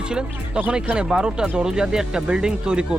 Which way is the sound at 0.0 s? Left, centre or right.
Right.